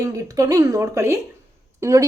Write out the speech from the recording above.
ಹಿಂಗೆ ಇಟ್ಕೊಂಡು ಹಿಂಗೆ ನೋಡ್ಕೊಳ್ಳಿ. ಇಲ್ಲಿ ನೋಡಿ.